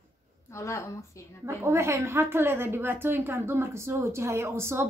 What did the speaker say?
Wallaahi uma fiicna. Marka Ubaxay, maxaa ka leedahay dhibaatooyinkan dumarka soo wajahaya oo soo?